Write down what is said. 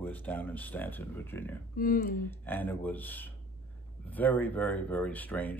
Was down in Staunton, Virginia. And it was very, very, very strange.